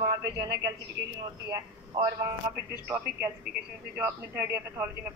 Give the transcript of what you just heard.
वहाँ पे जो है ना कैल्सिफिकेशन होती है और वहाँ पे डिस्ट्रॉफिक कैल्सिफिकेशन होती है, जो आपने third year pathology में।